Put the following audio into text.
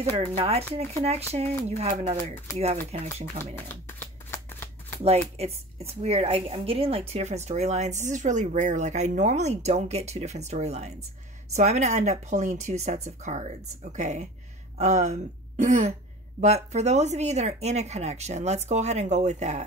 That are not in a connection, you have a connection coming in. Like, it's weird. I'm getting like two different storylines. This is really rare. Like, I normally don't get two different storylines. So I'm going to end up pulling two sets of cards, okay? But for those of you that are in a connection, let's go ahead and go with that.